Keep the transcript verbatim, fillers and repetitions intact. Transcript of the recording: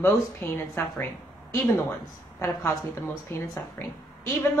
Most pain and suffering, even the ones that have caused me the most pain and suffering, even the